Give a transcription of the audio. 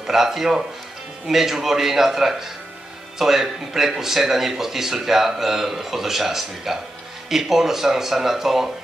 Pratio Međugorje i natrag, to je preko 7.500 hodočasnika. I ponosan sam na to.